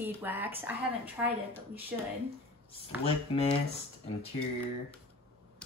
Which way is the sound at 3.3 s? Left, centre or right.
Centre.